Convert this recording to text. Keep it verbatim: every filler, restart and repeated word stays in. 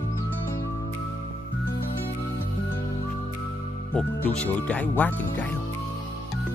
Ồ, chú sữa trái quá chừng trái luôn.